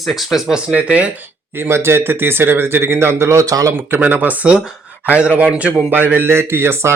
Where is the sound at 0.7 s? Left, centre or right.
Right.